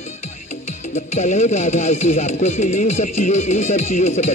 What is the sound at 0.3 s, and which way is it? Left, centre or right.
Speech, left.